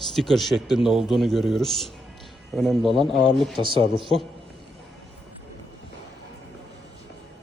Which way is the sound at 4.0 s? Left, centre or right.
Centre.